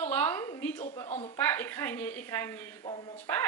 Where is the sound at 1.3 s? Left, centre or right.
Centre.